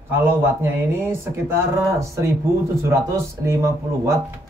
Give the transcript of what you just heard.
Kalau wattnya ini sekitar 1750 watt.